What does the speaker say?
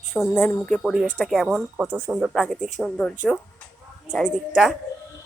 সন্ধ্যার মুখে পরিবেশটা কেমন, কত সুন্দর প্রাকৃতিক সৌন্দর্য চারিদিকটা।